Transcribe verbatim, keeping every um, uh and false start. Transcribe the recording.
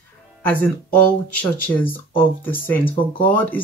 as in all churches of the saints. For God is